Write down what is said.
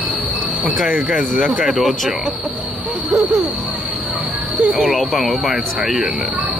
我盖个盖子要盖多久？我老板，我又帮你裁员了。